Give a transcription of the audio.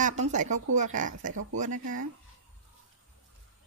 บต้องใส่ข้าวคั่วค่ะ ใส่ข้าวคั่วนะคะ